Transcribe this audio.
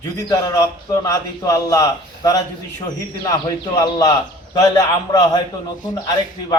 যদি তারা রক্ত না দিত আল্লাহ, তারা যদি শহীদ না হইতো আল্লাহ, তাহলে আমরা হয়তো নতুন আরেকটি।